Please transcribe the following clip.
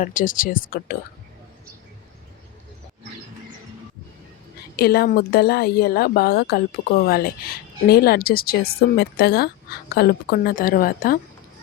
Adjust చేసుకుంటూ. ఇలా ముద్దలా అయ్యేలా బాగా కలుపుకోవాలి. నీళ్ళు అడ్జస్ట్ చేస్తూ మెత్తగా కలుపుకున్న తర్వాత.